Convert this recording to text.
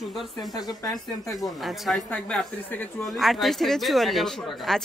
সুন্দর, সেম থাকবে pant, same থাকবে ওড়না। সাইজ থাকবে 38 থেকে 44। 38 থেকে 44। আচ্ছা।